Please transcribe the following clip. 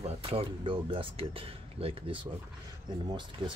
A torn door gasket like this one, in most cases.